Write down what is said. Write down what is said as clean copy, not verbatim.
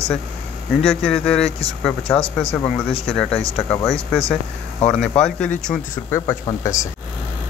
India के लिए दे रहे 21 रुपये 50 पैसे, बांग्लादेश के लिए 28 टका 22 पैसे और नेपाल के लिए 34 रुपये 55 पैसे।